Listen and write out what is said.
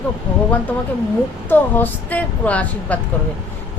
ভগবান তোমাকে মুক্ত হস্তে পুরো আশীর্বাদ করবে।